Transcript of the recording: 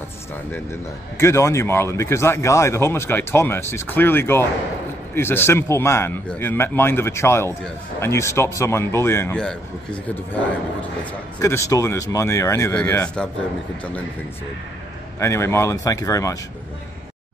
To stand in, didn't they? Good on you, Marlon, because that guy, the homeless guy, Thomas, he's clearly got... He's a simple man, in the mind of a child, and you stopped someone bullying him. Yeah, because he could have hurt him, he could have attacked him. Could have stolen his money or anything, yeah. He could have stabbed him, he could have done anything to him. Anyway, Marlon, thank you very much.